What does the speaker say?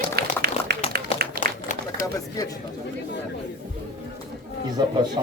Taka bezpieczna. I zapraszamy.